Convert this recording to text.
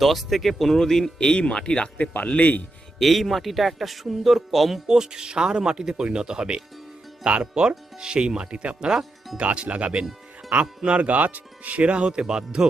10 থেকে 15 দিন এই মাটি রাখতে পারলেই এই মাটিটা একটা সুন্দর কম্পোস্ট সার মাটিতে পরিণত হবে। তারপর সেই মাটিতে আপনারা গাছ লাগাবেন, আপনার গাছ সেরা হতে বাধ্য।